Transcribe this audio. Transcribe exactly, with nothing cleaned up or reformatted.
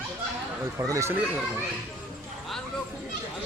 ওই ফটো এসে।